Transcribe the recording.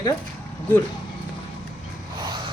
का गुड़।